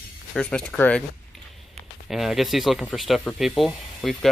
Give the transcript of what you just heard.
Here's Mr. Craig. And I guess he's looking for stuff for people.